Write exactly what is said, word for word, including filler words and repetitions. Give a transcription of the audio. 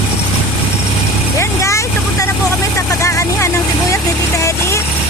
Yan guys, pupunta na po kami sa pag-aanihan ng sibuyas ni Tita Edith.